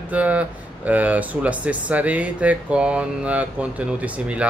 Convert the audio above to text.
sulla stessa rete con contenuti similari.